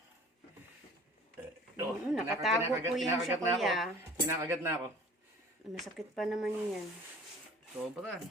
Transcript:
Oh, Nakatago po yan siya, kinakagat na ako. Kuya. Kinakagat na ako. Masakit pa naman yan. Sobra.